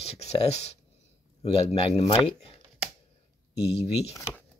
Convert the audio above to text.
Success. We got Magnemite, Eevee.